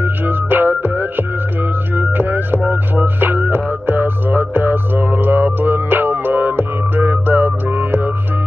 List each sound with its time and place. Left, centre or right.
0.0 s music: right